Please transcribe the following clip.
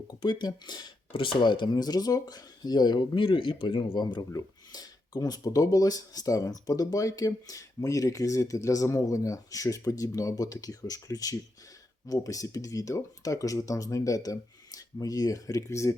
Купити. Присилайте мені зразок, я його обмірюю і по ньому вам роблю. Кому сподобалось, ставимо вподобайки. Мої реквізити для замовлення щось подібного або таких ось ключів в описі під відео. Також ви там знайдете мої реквізити.